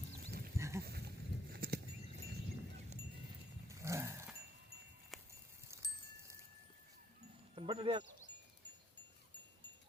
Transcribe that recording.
पण बटाटे.